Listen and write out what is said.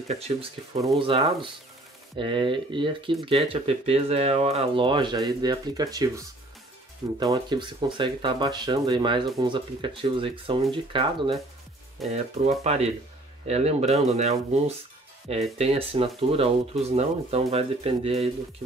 Aplicativos que foram usados, e aqui Get Apps é a loja aí de aplicativos. Então aqui você consegue estar baixando aí mais alguns aplicativos aí que são indicados, né, para o aparelho. Lembrando, né, alguns têm assinatura, outros não, então vai depender aí do que